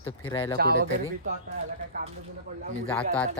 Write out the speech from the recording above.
फिरायला कुठेतरी. मी जातो आता.